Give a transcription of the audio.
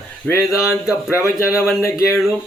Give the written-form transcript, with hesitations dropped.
ವೇದಾಂತ ಪ್ರವಚನವನ್ನು ಕೇಳು.